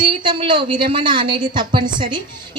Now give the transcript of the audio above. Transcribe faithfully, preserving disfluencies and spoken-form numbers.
జీవితంలో విరమణ అనేది తప్పనిసరి.